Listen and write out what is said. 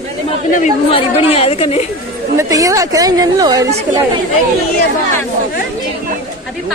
मत नमीं बमारी बनी ऐ एह्दे कन्नै। में ताइयें आखेआ इ'यां निं लोआ रिस्क लैना।